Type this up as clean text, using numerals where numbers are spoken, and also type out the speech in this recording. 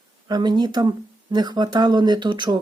А мені там не хватало ниточок.